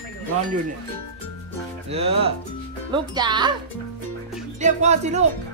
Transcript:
นอนอยู่เนี่ย เออ ลูกจ๋า เรียกพ่อสิลูก